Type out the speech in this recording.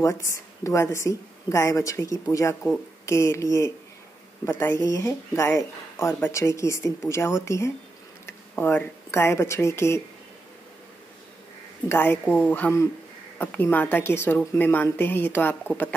वत्स द्वादशी गाय बछड़े की पूजा को के लिए बताई गई है। गाय और बछड़े की इस दिन पूजा होती है और गाय बछड़े के गाय को हम अपनी माता के स्वरूप में मानते हैं, ये तो आपको पता।